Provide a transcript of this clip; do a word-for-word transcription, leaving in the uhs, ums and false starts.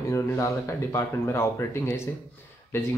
इन्होंने डाल रखा है। डिपार्टमेंट मेरा ऑपरेटिंग है इसे।